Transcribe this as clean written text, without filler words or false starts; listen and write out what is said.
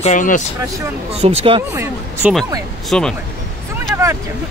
Яка у нас Сумська? Суми. Суми. Суми. Суми на варті.